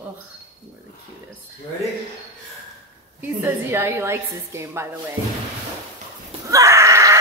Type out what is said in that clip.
Ugh, you are the cutest. You ready? He says, yeah, he likes this game, by the way.